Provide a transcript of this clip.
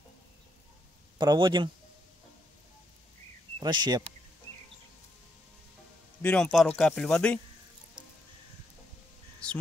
Проводим прощеп. Берем пару капель воды.